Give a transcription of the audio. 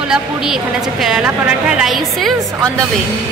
Kolhapuri, এখানে আছে Kerala paratha, rice is on the way.